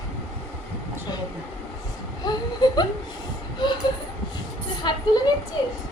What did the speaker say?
আর শরবত না। তুই হাত তুলে নিচ্ছিস?